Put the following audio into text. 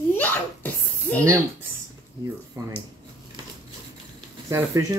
Nymphs. Nymphs. You're funny. Is that a fishing